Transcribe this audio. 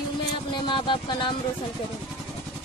मैं अपने माँ बाप का नाम रोशन करूँ।